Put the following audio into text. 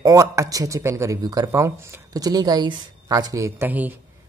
और अच्छे अच्छे पेन का रिव्यू कर पाऊँ। तो चलिए गाइस, आज के लिए इतना ही।